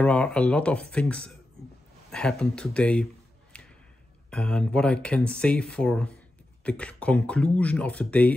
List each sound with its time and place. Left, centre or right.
0.0 s speech: centre
3.5 s a sound: centre
4.3 s speech: centre